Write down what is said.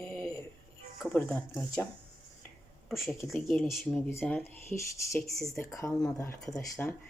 Kıpırdatmayacağım. Bu şekilde gelişimi güzel. Hiç çiçeksiz de kalmadı arkadaşlar.